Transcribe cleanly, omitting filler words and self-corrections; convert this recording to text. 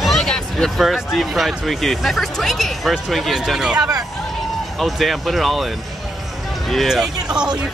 Your first deep fried Twinkie. My first Twinkie. First Twinkie in general. Twinkie ever. Oh damn, put it all in. Yeah. Take it all, you.